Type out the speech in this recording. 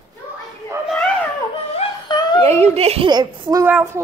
No, I didn't. Yeah, you did. It flew out from.